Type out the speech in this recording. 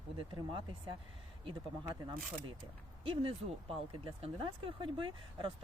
Буде триматися і допомагати нам ходити. І внизу палки для скандинавської ходьби.